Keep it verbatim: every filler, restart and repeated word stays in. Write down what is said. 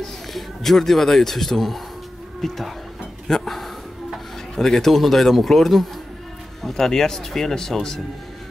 Jordi, wat heb je het gestoken? Pita. Ja. En ik heb toch nog dat je dat moet klaar doen. Moet dat eerst vele saus zijn.